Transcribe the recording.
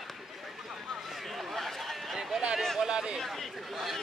Bola, Dek, bola, Dek.